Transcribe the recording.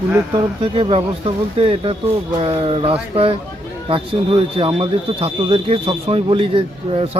স্কুলের তরফ থেকে ব্যবস্থা বলতে এটা তো রাস্তায় অ্যাক্সিডেন্ট হয়েছে। আমাদের তো ছাত্রদেরকে সবসময় বলি যে।